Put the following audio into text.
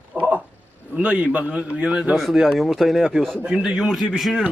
Bunu da yiyin bak yemez. Nasıl yani yumurtayı ne yapıyorsun? Şimdi yumurtayı pişiririm.